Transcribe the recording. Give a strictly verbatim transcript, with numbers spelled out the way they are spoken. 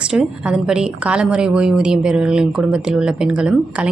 Next, அதன்படி காலமுறை ஓய்வூதியம் பெறுபவர்களின் குடும்பத்தில் உள்ள பெண்களும் கலைஞர்.